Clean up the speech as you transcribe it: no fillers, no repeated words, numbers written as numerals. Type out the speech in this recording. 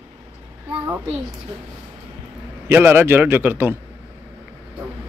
لا هو بيجي. يلا رجع رجع كرتون.